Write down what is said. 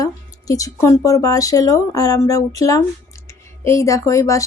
কিছুক্ষণ পর বাস এলো আর আমরা উঠলাম। এই দেখো, এই বাস।